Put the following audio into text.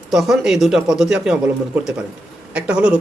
তখন এই দুটো পদ্ধতি আপনি অবলম্বন করতে পারেন। একটা হলো।